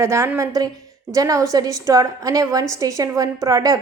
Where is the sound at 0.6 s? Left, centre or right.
Right.